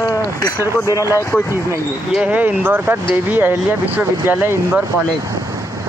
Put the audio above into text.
Sister को देने लायक कोई चीज़ नहीं है। ये है इंदौर का देवी अहिल्या विश्वविद्यालय इंदौर कॉलेज।